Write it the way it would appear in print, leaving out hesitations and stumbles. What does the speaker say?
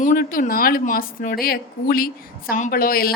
3 to 4 மாதத்தினுடைய கூலி சம்பளம் எல்லாம்.